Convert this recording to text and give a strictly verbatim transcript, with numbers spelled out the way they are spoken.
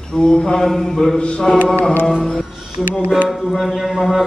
Tuhan bersama. Semoga Tuhan Yang Maha